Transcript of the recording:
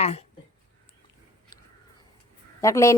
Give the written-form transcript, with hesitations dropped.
อยากเล่น